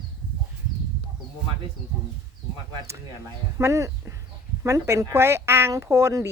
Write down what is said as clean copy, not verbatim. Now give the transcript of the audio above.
ผมบ่มักได้สูงๆผมมักว่าจะเหนื่อยอะไรอะ มันเป็นควายอ่างโพนด